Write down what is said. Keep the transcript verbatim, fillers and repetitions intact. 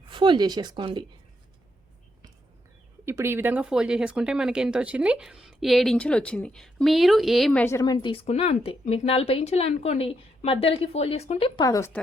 Fold చేసేసుకోండి. ఇప్పుడు ఈ విధంగా ఫోల్డ్ చేసేసుకుంటే మనకి ఎంత వచ్చింది? ఏడు ఇంచులు వచ్చింది. మీరు ఏ మెజర్మెంట్ తీసుకున్నా అంతే. మీకు నలభై ఇంచులు అనుకోండి, మధ్యలోకి ఫోల్డ్ చేసుకుంటే పది వస్తుంది.